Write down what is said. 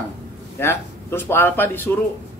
Ya, terus Po Alpa disuruh.